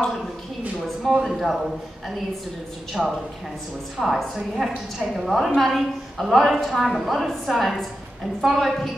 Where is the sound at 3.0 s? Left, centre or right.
Centre.